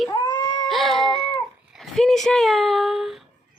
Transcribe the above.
ഫിനിഷായാ.